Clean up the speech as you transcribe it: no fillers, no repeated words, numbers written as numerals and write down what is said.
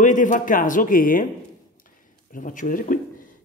Dovete far caso che, ve lo faccio vedere qui,